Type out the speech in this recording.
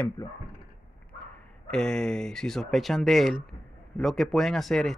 Ejemplo, si sospechan de él, lo que pueden hacer es